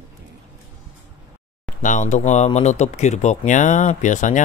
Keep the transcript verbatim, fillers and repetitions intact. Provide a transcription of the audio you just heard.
Nah, untuk menutup gearboxnya biasanya